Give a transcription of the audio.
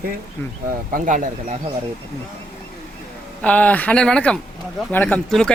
பங்காளர்களாக வருகை. அண்ணன் வணக்கம். வணக்கம். துணுக்காய்.